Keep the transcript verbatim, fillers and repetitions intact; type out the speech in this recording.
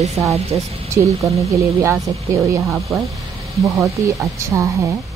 साथ just chill करने के लिए भी आ सकते हो यहाँ पर, बहुत ही अच्छा है।